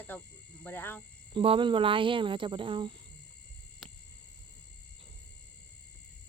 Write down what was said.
ก็บ่ได้เอา บ่มันบ่หลายแห้งนะเขาจะบ่ได้เอา